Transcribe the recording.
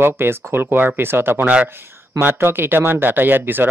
Page খোল খোৱাৰ পিছত আপোনাৰ মাত্ৰ কেইটামান ডাটা ইয়াত বিচৰা।